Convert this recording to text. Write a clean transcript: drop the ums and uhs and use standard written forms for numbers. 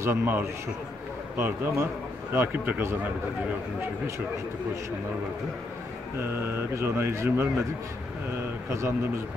Kazanma arzusu vardı ama rakip de kazanabilirdi gördüğünüz gibi. Çok ciddi pozisyonlar vardı. Biz ona izin vermedik. Kazandığımız